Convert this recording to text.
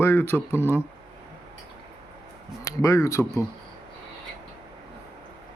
Bayou Tapına. Bayou Tapı.